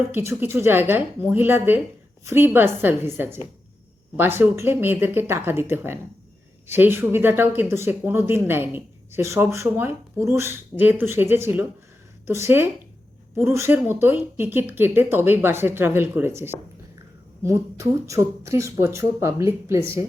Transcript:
কিছু কিছু জায়গায় মহিলাদের free bus service আছে, বাসে উঠলে মেয়েদেরকে টাকা দিতে হয় না। সেই সুবিধাটাও কিন্তু সে কোনো দিন নেয়নি। সে সব সময় পুরুষ যেহেতু সেজেছিল, তো সে পুরুষের মতোই টিকিট কেটে তবেই বাসে ট্রাভেল করেছে। মুথু 36 বছর পাবলিক প্লেসে।